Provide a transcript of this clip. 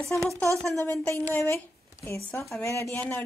Pasamos todos al 99. Eso. A ver, Ariana.